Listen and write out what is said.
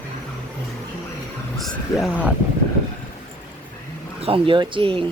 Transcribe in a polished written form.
สุดยอด ของเยอะจริง